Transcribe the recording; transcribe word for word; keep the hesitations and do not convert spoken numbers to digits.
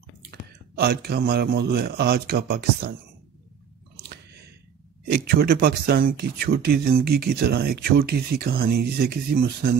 आज का हमारा मौजू है आज का पाकिस्तानी। एक छोटे पाकिस्तान की छोटी ज़िंदगी की तरह एक छोटी सी कहानी जिसे किसी मुसन्निफ़।